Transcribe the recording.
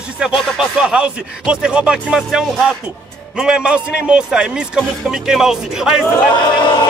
Você volta pra sua house. Você rouba aqui, mas você é um rato. Não é mouse nem moça, é misca, musca, Mickey Mouse. Aí você tá entendendo?